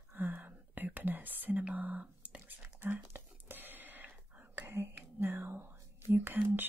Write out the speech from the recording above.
open air cinema, things like that. Okay, now you can.